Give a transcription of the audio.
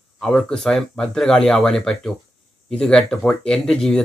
അവൾക്ക് സ്വയം ഭദ്രകാളിയാവാനേ പറ്റൂ. ഇത് കേട്ടപ്പോൾ എന്റെ ജീവിതത്തിൽ.